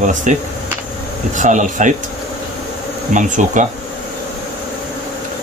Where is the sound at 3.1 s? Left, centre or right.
Right.